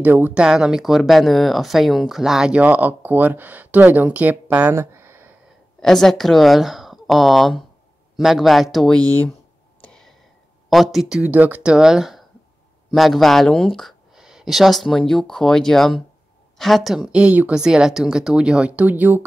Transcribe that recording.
Idő után, amikor benő a fejünk lágya, akkor tulajdonképpen ezekről a megváltói attitűdöktől megválunk, és azt mondjuk, hogy hát éljük az életünket úgy, ahogy tudjuk.